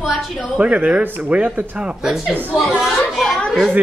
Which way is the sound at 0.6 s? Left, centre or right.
Right.